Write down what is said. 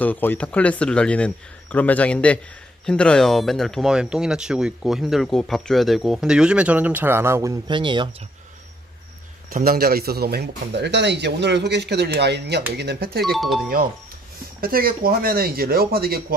거의 top class를 달리는 그런 매장인데 힘들어요. 맨날 도마뱀 똥이나 치우고 있고 힘들고 밥 줘야 되고. 근데 요즘에 저는 좀 잘 안 하고 있는 편이에요. 자, 담당자가 있어서 너무 행복합니다. 일단은 이제 오늘 소개시켜드릴 아이는요, 여기는 petal gecko거든요. Petal gecko 하면은 이제 leopard gecko.